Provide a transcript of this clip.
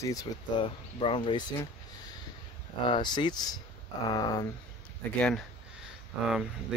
Seats with the Braun Racing seats. Again,